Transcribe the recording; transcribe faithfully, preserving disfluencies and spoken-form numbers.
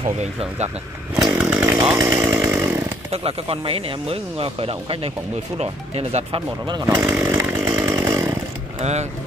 Hồi về bình thường giặt này. Đó. Tức là cái con máy này em mới khởi động cách đây khoảng mười phút rồi, nên là giặt phát một nó vẫn còn nổ. À,